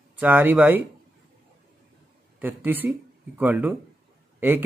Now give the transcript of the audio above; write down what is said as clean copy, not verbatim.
4 Bai 33 equal to 1।